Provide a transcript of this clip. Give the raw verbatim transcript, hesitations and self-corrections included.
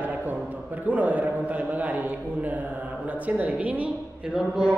Racconto, perché uno deve raccontare magari una, un'azienda di vini e dopo.